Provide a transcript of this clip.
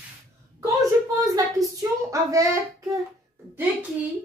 Quand je pose la question avec de qui?